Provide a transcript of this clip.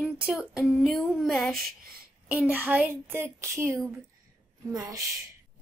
Into a new mesh and hide the cube mesh.